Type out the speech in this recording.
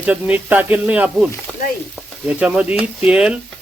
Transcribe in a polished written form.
याच्यात मीठ टाकेल नाही आपण. नाही. याच्यामध्ये तेल.